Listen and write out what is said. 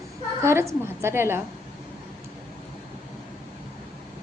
खरंच म्हाताऱ्याला.